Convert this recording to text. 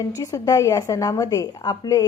त्यांचीसुद्धा या सणामध्ये आपले.